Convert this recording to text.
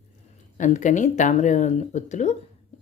అందుకని తామర ఒత్తులు.